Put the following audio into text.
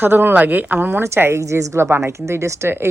সাধারণ লাগে। আমার মনে চায় এই ড্রেসগুলো বানাই, কিন্তু এই ড্রেসটা এই